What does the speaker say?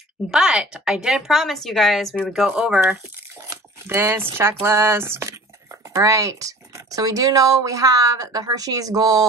But I did promise you guys we would go over this checklist. All right. So we do know we have the Hershey's Gold.